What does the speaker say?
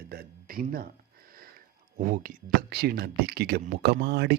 ದಿನ ಹೋಗಿ ದಕ್ಷಿಣ ದಿಕ್ಕಿಗೆ ಮುಖ ಮಾಡಿ.